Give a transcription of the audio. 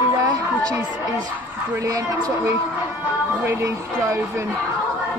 Everywhere, which is brilliant. That's what we really drove and.